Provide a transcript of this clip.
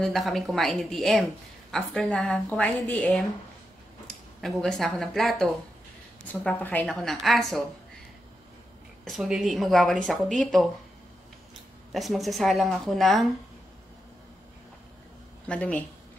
Na kami kumain ni DM. After na kumain ni DM, naghugas na ako ng plato. Tapos magpapakain ako ng aso. Tapos magwawalis ako dito. Tapos magsasalang ako ng madumi.